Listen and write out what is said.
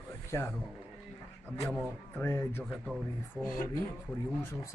È chiaro, abbiamo tre giocatori fuori uso.